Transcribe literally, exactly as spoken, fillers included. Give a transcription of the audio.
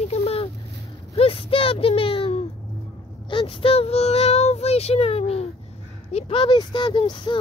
Think about who stabbed the man. It's the Salvation Army. They probably stabbed himself.